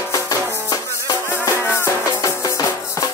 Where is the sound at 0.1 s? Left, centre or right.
Left.